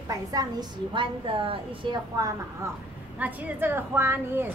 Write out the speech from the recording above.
摆上你喜欢的一些花嘛，哈。那其实这个花你也。